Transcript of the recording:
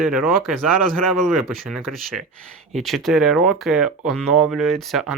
Роки. Зараз гревел випущу, не кричи. І 4 роки оновлюється.